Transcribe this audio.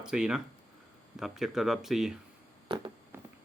4นะ ดับ7กับดับ4